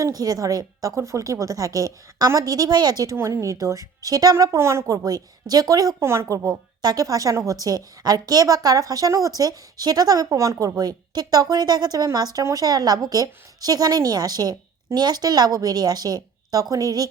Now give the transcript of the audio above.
ঘিরে ধরে। তখন ফুলকি বলতে থাকে, আমার দিদিভাই আর জেঠুমনি নির্দোষ, সেটা আমরা প্রমাণ করবই, যে করে হোক প্রমাণ করব। তাকে ফাঁসানো হচ্ছে, আর কে বা কারা ফাঁসানো হচ্ছে সেটা তো আমি প্রমাণ করবই। ঠিক তখনই দেখা যাবে মাস্টারমশাই আর লাবুকে সেখানে নিয়ে আসে। নিয়ে আসলে লাবু বেরিয়ে আসে। তখনই।